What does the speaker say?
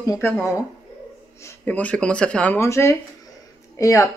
Mon père, normalement. Mais bon, je vais commencer à faire à manger. Et